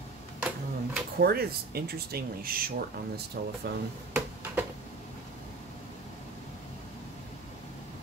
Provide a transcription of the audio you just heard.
Cord is interestingly short on this telephone.